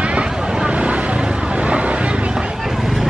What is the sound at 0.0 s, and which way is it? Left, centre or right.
Vehicle, right.